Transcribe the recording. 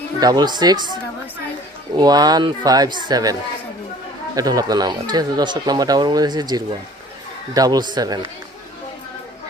66 66 157। 7। এটা হলো আপনার নাম্বার, ঠিক আছে দর্শক? নাম্বারটা আবার বলেছি, 0177।